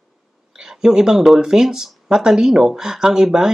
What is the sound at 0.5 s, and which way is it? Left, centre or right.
Speech, centre.